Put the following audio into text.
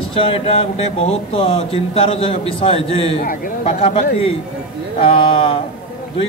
ନିଶ୍ଚୟ ଏଇଟା ଗୋଟେ ବହୁତ ଚିନ୍ତାର ବିଷୟ ଯେ ପାଖାପାଖି 2।